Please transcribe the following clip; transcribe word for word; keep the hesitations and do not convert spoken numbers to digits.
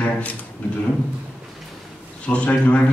Müdürüm, Sosyal Güvenlik